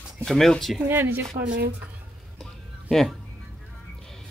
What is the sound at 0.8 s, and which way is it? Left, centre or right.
Speech, right.